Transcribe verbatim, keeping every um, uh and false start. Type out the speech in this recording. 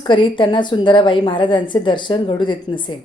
करीत त्यांना सुंदराबाई महाराजांचे दर्शन घडू देत नसे.